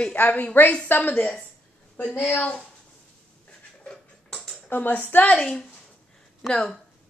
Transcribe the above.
I've erased some of this, but now on my study, no.